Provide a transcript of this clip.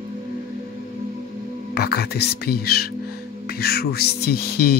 Пока ты спишь, пишу стихи.